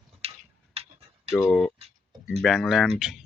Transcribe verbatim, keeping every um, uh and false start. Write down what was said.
তো ব্যাংল্যান্ড।